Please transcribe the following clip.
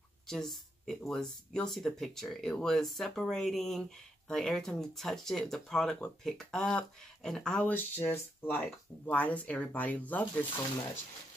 Just, it was, you'll see the picture. It was separating. Like every time you touched it, the product would pick up. And I was just like, why does everybody love this so much?